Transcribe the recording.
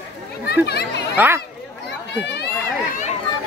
Hả?